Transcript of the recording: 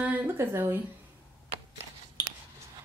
Look at Zoe.